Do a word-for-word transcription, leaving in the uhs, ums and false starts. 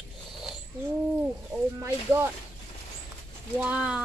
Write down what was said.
Ooh, oh my god. Wow.